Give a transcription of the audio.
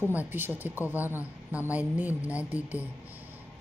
Put my picture take cover am. Na my name na dey there.